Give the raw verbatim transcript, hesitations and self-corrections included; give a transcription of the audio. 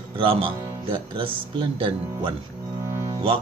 Rama, the resplendent one, walked.